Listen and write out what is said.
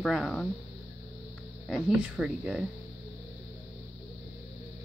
Brown, and he's pretty good.